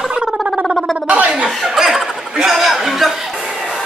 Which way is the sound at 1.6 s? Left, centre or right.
Centre.